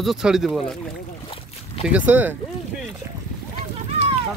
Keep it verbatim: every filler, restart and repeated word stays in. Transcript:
ছাড়ি দিব না, ঠিক আছে?